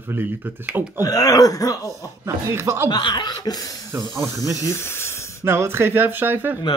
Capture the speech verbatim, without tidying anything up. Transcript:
Lilliputters. Oh, oh. Oh. Nou, in ieder geval. Oh. Zo, alles gemist hier. Nou, wat geef jij voor cijfer? Nou.